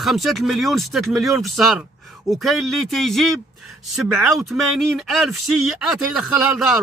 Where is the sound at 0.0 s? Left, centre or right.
Centre.